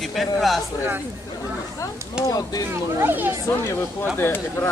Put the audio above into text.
Теперь красные. Ну, 1-0. І в сумі виходить гра.